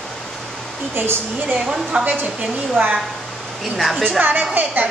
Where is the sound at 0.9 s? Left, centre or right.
Right.